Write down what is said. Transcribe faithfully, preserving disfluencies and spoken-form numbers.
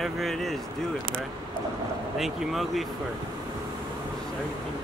Whatever it is, do it, bro. Thank you, Mowgli, for everything.